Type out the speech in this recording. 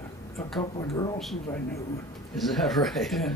A couple of girls that I knew. Is that right? And